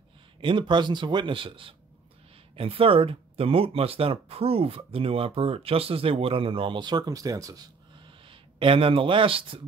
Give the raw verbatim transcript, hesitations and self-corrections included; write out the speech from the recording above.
in the presence of witnesses. And third, the moot must then approve the new emperor just as they would under normal circumstances. And then the last